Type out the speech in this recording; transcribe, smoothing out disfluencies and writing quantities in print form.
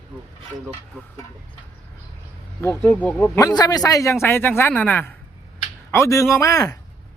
บวกลบลบ บวกใส่บวกลบ มันใส่ไม่ใส่จังใส่จังสั้นน่ะนะเอาดึงออกมา